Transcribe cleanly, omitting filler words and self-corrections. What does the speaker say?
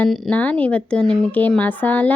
ನಾನಿವತ್ತು ನಿಮಗೆ ಮಸಾಲ.